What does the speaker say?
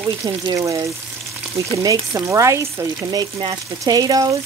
What we can do is we can make some rice, or you can make mashed potatoes.